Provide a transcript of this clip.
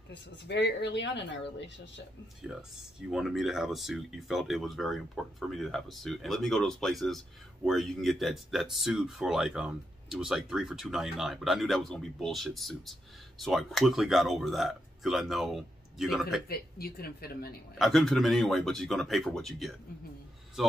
This was very early on in our relationship. Yes, you wanted me to have a suit. You felt it was very important for me to have a suit. And let me go to those places where you can get that suit for like, it was like 3 for $2.99. But I knew that was going to be bullshit suits. So I quickly got over that because I know you're going to pay. You couldn't fit them anyway. I couldn't fit them in anyway, but you're going to pay for what you get. Mm-hmm. So